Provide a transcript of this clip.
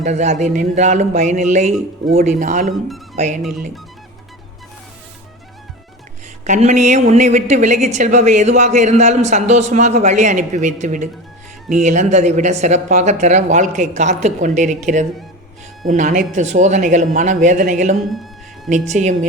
அதை நின்றாலும் பயனில்லை, ஓடினாலும் பயனில்லை. கண்மணியே, உன்னை விட்டு விலகிச் செல்பவை எதுவாக இருந்தாலும் சந்தோஷமாக வழி அனுப்பி வைத்துவிடு. நீ இழந்ததை விட சிறப்பாக தர வாழ்க்கை காத்து கொண்டிருக்கிறது. உன் அனைத்து சோதனைகளும் மனவேதனைகளும் நிச்சயம்.